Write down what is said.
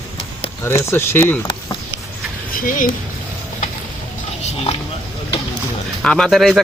আরে হচ্ছে শিং। আমাদের এই যে।